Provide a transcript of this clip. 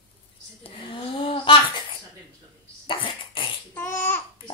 Sabremos lo que es.